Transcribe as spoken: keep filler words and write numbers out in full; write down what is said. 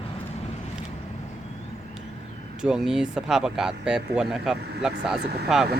ช่วงนี้สภาพอากาศแปรปรวนนะครับ รักษาสุขภาพกัน